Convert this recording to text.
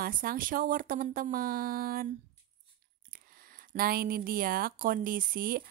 Pasang shower teman-teman. Nah, ini dia kondisi.